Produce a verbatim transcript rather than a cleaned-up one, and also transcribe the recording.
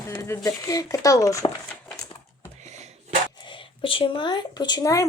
Каталожок. Починає- Починаємо.